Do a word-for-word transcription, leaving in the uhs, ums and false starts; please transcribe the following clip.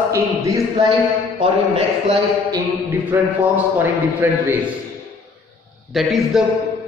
In this life or in next life, in different forms or in different ways. That is the.